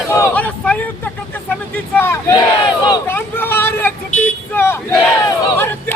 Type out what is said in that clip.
अरे, संयुक्त कृती समितीचा, कामगार एकजुटीचा. अरे.